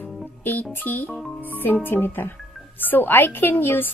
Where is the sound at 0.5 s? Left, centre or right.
Left.